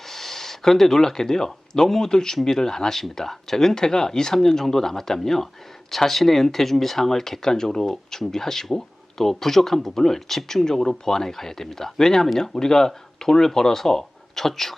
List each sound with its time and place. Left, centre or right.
0.1 s gasp: centre
1.9 s speech: centre
3.8 s speech: left
4.4 s speech: centre